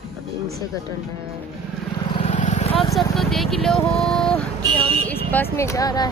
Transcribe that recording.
अभी इनसे का टर्न है। आप सब तो देख ही लो हो कि हम इस बस में जा रहा।